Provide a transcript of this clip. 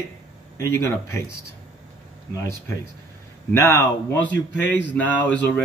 And you're gonna paste. Nice paste. Now, once you paste, now it's already.